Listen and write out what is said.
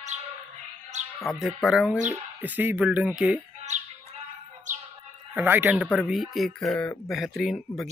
आप देख पा रहे होंगे इसी बिल्डिंग के राइट हैंड पर भी एक बेहतरीन बगीचा।